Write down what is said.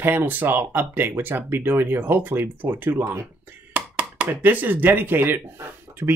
Panel saw update, which I'll be doing here hopefully before too long. But this is dedicated to be